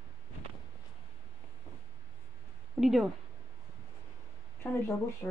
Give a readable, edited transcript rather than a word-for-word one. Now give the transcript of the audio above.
What are you doing? Trying to double serve.